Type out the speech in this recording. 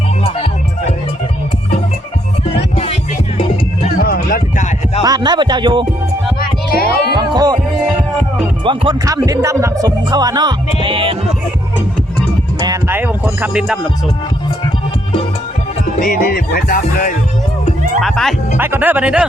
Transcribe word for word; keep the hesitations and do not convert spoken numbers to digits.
เออแล้วจะจ่ายให้เจ้า บ้านไหนบ่เจ้าอยู่ วังโคตร วังคนคำดินดำน้ำสุมเขาว่าเนาะแมน แมนไหนวังคนคำดินดำน้ำสุม นี่นี่ผมให้จับเลย ไปไปไปก่อนเด้อไปเด้อ